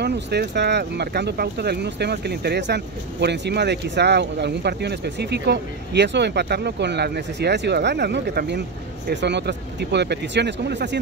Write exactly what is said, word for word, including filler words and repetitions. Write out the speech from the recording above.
Usted está marcando pauta de algunos temas que le interesan por encima de quizá algún partido en específico, y eso empatarlo con las necesidades ciudadanas, ¿no? Que también son otro tipo de peticiones. ¿Cómo lo está haciendo?